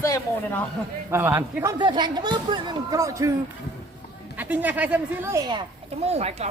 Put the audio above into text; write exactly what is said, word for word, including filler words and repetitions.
เซโมเนี่ยเนาะ มาบาน ที่คอมเธอแข่งจะมือปืนมันกระชื่อ ไอ้ติงไงใครเซมซีเลยอ่ะจะมือ